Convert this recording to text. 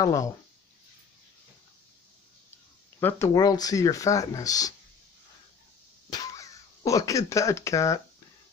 Hello. Let the world see your fatness. Look at that cat.